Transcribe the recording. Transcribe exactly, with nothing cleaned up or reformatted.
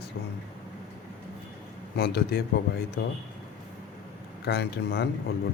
One মধ্য দিয়ে প্রবাহিত কারেন্টের মান ও লোড।